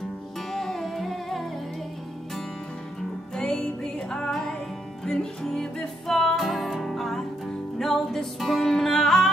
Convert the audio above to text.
Yeah. Baby, I've been here before. I know this room and I.